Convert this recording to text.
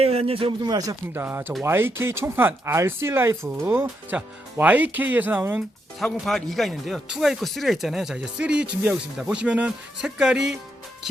네, 안녕하세요. 무슨 아시아입니다. 자, YK 총판 RC 라이프. 자, YK에서 나오는 408 2가 있는데요. 2가 있고 3가 있잖아요. 자, 이제 3 준비하고 있습니다. 보시면은 색깔이